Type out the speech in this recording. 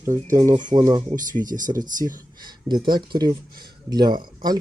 Радіоактивного фона у світі серед всіх детекторів для.